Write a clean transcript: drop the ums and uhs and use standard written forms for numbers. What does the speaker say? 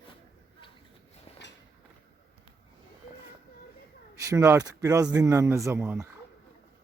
Şimdi artık biraz dinlenme zamanı.